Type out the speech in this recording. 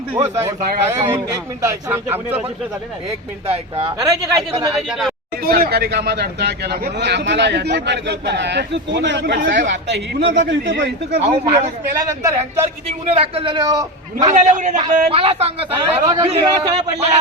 हो साहेब, साहेब, एक मिनिट ऐका. एक मिनिट ऐका. करायचे काय ते गुन्हे रजिस्टर? सरकारी कामात अडथळा केला म्हणून आम्हाला याची पण कल्पना आहे. पण साहेब, आता ही गुन्हा दाखल इथं अहो, माणूस मेल्यानंतर ह्यांच्यावर किती गुन्हे दाखल झाले हो? किती झाले गुन्हे दाखल? मला सांगा साहेब. किती वेळा शाळा पडल्या?